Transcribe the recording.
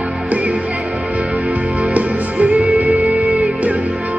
Every day. Sleep through the night.